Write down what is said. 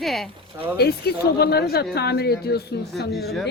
Eski sobaları da tamir ediyorsunuz sanıyorum.